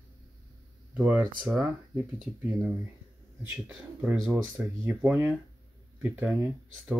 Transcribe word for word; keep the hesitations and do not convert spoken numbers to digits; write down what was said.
два эр цэ а и пятипиновый. Значит, производство Япония, питание сто.